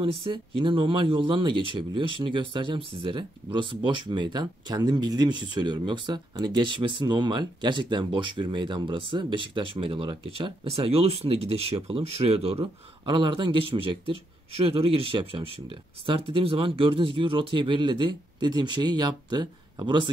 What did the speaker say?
Ise yine normal yoldan da geçebiliyor. Şimdi göstereceğim sizlere. Burası boş bir meydan. Kendim bildiğim için söylüyorum. Yoksa hani geçmesi normal. Gerçekten boş bir meydan burası. Beşiktaş meydan olarak geçer. Mesela yol üstünde gidiş yapalım. Şuraya doğru. Aralardan geçmeyecektir. Şuraya doğru giriş yapacağım şimdi. Start dediğim zaman gördüğünüz gibi rotayı belirledi. Dediğim şeyi yaptı. Burası.